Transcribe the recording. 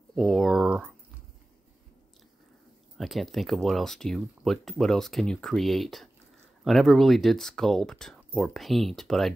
Or I can't think of what else what else can you create? I never really did sculpt or paint, but I